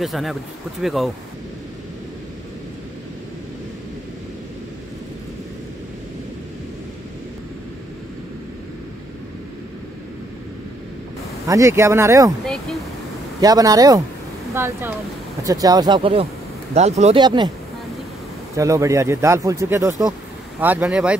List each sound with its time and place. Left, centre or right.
0.0 s speech: centre
11.4 s speech: centre
13.4 s speech: centre
18.6 s speech: centre